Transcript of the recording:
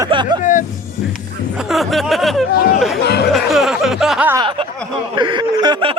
Mehmet.